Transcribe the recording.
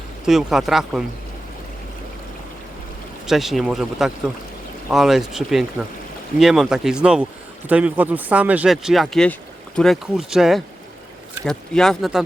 Tu ją chyba trachłem. Wcześniej może, bo tak to. Ale jest przepiękna. Nie mam takiej znowu. Tutaj mi wchodzą same rzeczy jakieś, które kurczę. Ja na tam.